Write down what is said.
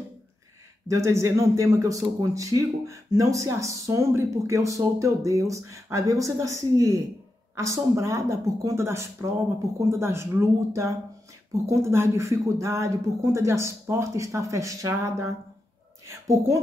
Deus está dizendo, não tema que eu sou contigo, não se assombre porque eu sou o teu Deus. Às vezes você está se assombrada por conta das provas, por conta das lutas, por conta das dificuldades, por conta de as portas estar fechadas, por conta